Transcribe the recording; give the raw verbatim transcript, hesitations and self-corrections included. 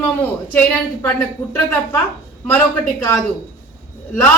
చేయడానికి పడిన కుట్ర తప్ప మరొకటి కాదు. లా.